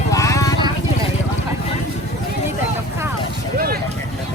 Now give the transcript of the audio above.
มีแต่กับข้าว